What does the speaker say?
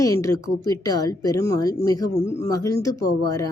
என்று கூப்பிட்டால் பெருமாள் மிகவும் மகிழ்ந்து போவாராம்.